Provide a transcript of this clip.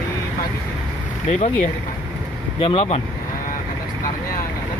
Pagi sih. Dari pagi ya? Jam 8? Ya, kata startnya nggak.